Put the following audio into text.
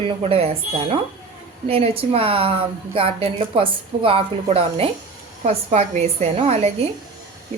కూడా వేస్తాను. నేను వచ్చి మా గార్డెన్లో పసుపు ఆకులు కూడా ఉన్నాయి, పసుపు ఆకు వేసాను. అలాగే.